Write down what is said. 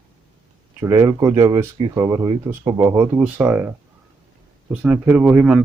चुड़ैल को जब इसकी खबर हुई तो उसको बहुत गुस्सा आया। उसने फिर वही।